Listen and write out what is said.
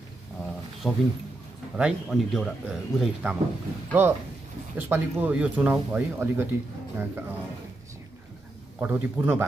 सबिन राई अनि देउरा उदय तामाङ। र यसपालिको यो चुनाव है अलिकति कटौतीपूर्ण।